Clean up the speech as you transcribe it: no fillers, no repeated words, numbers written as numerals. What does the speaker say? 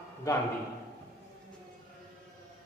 Gandhi.